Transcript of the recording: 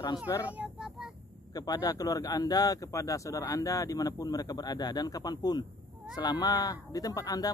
Transfer kepada keluarga Anda, kepada saudara Anda dimanapun mereka berada dan kapanpun, selama di tempat Anda.